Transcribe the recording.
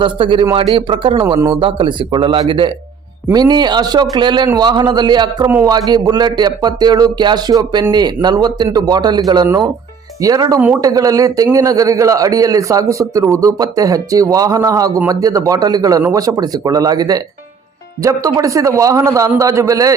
ದಸ್ತಗಿರಿ ಮಾಡಿ ಪ್ರಕರಣವನ್ನು ದಾಖಲಿಸಿಕೊಳ್ಳಲಾಗಿದೆ. Mini Ashok Layland ವಾಹನದಲ್ಲಿ ಅಕ್ರಮವಾಗಿ ಬುಲೆಟ್ 77, ಕ್ಯಾಶಿಯೋ ಪೆನ್ನಿ 48 ಬಾಟಲಿಗಳನ್ನು ಎರಡು ಮೂಟೆಗಳಲ್ಲಿ ತೆಂಗಿನ ಗರಿಗಳ ಅಡಿಯಲ್ಲಿ ಸಾಗಿಸುತ್ತಿರುವುದು ಪತ್ತೆ ಹಚ್ಚಿ ವಾಹನ ಹಾಗೂ ಮದ್ಯದ ಬಾಟಲಿಗಳನ್ನು ವಶಪಡಿಸಿಕೊಳ್ಳಲಾಗಿದೆ. ಜಪ್ತುಪಡಿಸಿದ ವಾಹನದ ಅಂದಾಜು ಬೆಲೆ.